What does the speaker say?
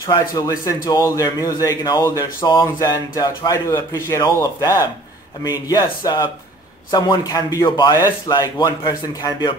Try to listen to all their music and all their songs and try to appreciate all of them. I mean, yes, someone can be your bias, like one person can be your